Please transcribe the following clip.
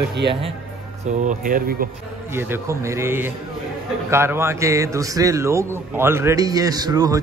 किया है। सो here we go. ये देखो मेरे कारवां के दूसरे लोग ऑलरेडी ये शुरू हो।